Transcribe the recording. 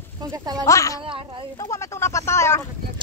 Con que está la luna agarra. Te voy a meter una patada.